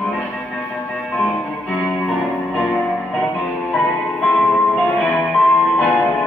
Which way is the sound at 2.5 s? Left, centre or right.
Centre.